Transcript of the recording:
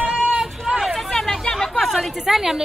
Sɛ mɛgya mekɔ asɔre nti sɛ nea.